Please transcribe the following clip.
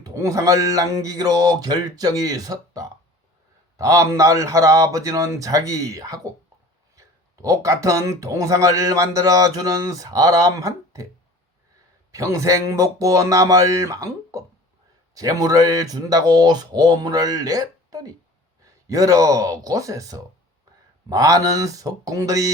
동상을 남기기로 결정이 섰다. 다음날 할아버지는 자기하고 똑같은 동상을 만들어주는 사람한테 평생 먹고 남을 만큼 재물을 준다고 소문을 냈더니 여러 곳에서 많은 석공들이.